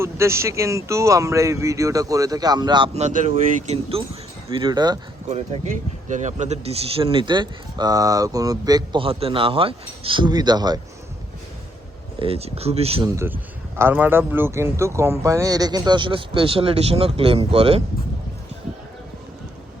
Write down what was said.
উদ্দেশ্যে কিন্তু আমরা এই ভিডিওটা করে থাকি, আমরা আপনাদের হয়েই কিন্তু ভিডিওটা করে থাকি, জানি আপনাদের ডিসিশন নিতে কোনো বেগ পোহাতে না হয়, সুবিধা হয়। এই যে খুবই সুন্দর আরমাডা ব্লু কিন্তু কোম্পানি, এটা কিন্তু আসলে স্পেশাল এডিশনও ক্লেম করে।